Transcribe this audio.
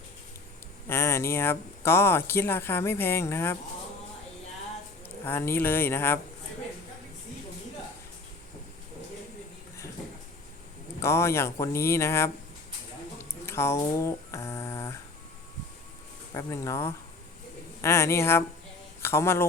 นี่ครับ ก็คิดราคาไม่แพงนะครับ อันนี้เลยนะครับ ก็อย่างคนนี้นะครับ เขา แป๊บหนึ่งเนาะ นี่ครับ เขามาลง